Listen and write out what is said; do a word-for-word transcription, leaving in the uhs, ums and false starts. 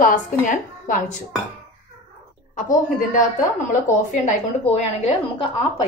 Flask ഞാൻ വാങ്ങിച്ചു. അപ്പോൾ ഇതിന്റെ അകത്ത് നമ്മൾ കോഫി ഉണ്ടായിക്കൊണ്ട് പോവുകയാണെങ്കിൽ നമുക്ക് ആ.